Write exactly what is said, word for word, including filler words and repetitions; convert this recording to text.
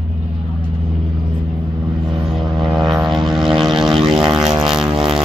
(no speech)